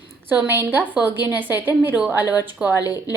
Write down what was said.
So మెయిన్గా forgiveness అయితే మీరు అలవర్చుకోవాలి.